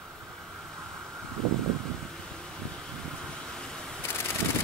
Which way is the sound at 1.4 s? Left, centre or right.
Centre.